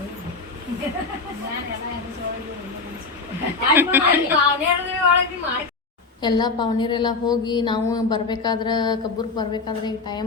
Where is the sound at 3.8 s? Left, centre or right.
Centre.